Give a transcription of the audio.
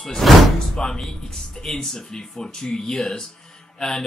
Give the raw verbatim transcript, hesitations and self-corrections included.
Was used by me extensively for two years, and.